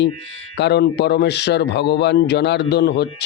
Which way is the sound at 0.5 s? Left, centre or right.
Left.